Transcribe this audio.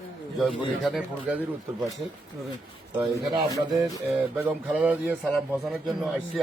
জয়পুর এখানে ফুলগাজীর উত্তর পাশে। তো এখানে আপনাদের বেগম খালেদা দিয়ে সালাম পৌঁছানোর জন্য আসছি।